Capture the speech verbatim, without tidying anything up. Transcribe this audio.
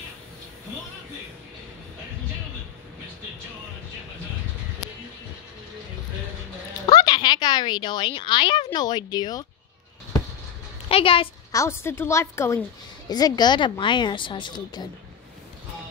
Come on up here. Ladies and gentlemen, Mister George Jefferson. What the heck are we doing? I have no idea. Hey guys, how's the life going? Is it good? Mine is actually good.